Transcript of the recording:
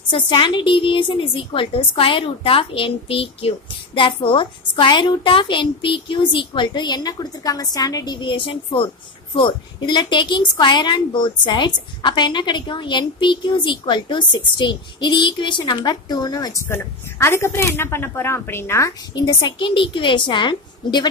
So standard deviation is equal to square root of npq. Therefore, square root of npq is equal to என்ன கொடுத்துருக்காங்க? Standard deviation 4 4. இதில் taking square on both sides, அப்போ என்ன கிடைக்கும்? NPQ is equal to 16. இது equation number 2ன்னு வச்சுக்கணும். அதுக்கப்புறம் என்ன பண்ண போகிறோம் அப்படின்னா, இந்த second equation.